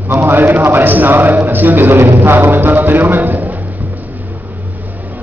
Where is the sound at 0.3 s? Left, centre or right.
Right.